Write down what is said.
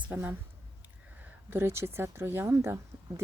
Вона. До речі, ця троянда.